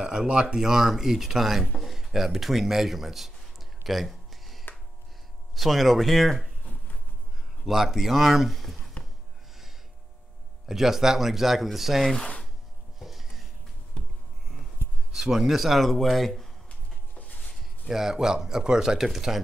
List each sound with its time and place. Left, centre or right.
0.0 s speech: right; by 1.7 s centre
1.8 s a sound: centre
5.6 s speech: centre
6.6 s a sound: left
7.6 s speech: centre
10.7 s speech: centre
13.0 s music: centre
15.1 s speech: centre
17.1 s a sound: left
17.8 s speech: centre
18.9 s speech: centre